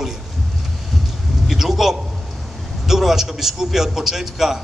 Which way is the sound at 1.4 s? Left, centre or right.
Centre.